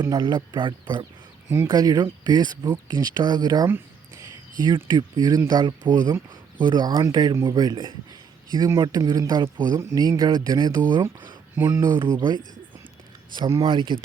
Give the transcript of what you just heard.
நல்ல பிளாட்ஃபார்ம். உங்களிடம் Facebook, Instagram, YouTube இருந்தால் போதும். ஒரு ஆண்ட்ராய்டு மொபைல் இது மட்டும் இருந்தால் போதும். நீங்கள் தினந்தோறும் 300 ரூபாய் சம்பாதிக்க.